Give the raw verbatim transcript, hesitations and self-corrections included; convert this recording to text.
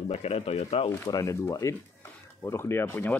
Bracketnya Toyota, ukurannya dua in. Untuk dia punya watt.